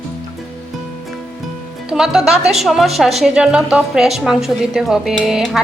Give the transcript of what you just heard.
তোমার তো দাঁতের সমস্যা, সেজন্য তো ফ্রেশ মাংস দিতে হবে।